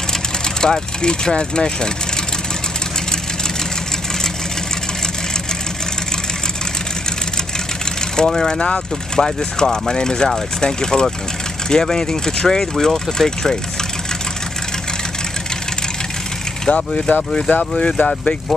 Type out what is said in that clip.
5-speed transmission. Call me right now to buy this car. My name is Alex. Thank you for looking. If you have anything to trade, we also take trades. www.bigboy.